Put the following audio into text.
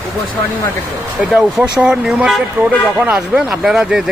উপশহর new market road. এটা উপশহর new market রোডে যখন আসবেন আপনারা যে